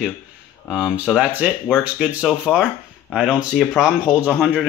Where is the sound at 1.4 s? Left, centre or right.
Right.